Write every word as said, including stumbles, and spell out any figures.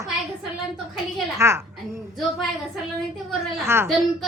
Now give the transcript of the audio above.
पाय घसरला आणि तो खाली गेला हा. आणि जो पाय घसरला नाही ते वर आला. हा. दणकन.